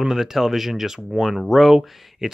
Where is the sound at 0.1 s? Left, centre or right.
Centre.